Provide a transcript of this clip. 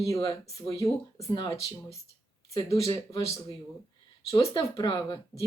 Свою значимость. Це дуже важливо. Шоста вправа.